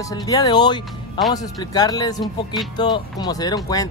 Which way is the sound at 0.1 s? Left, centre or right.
Centre.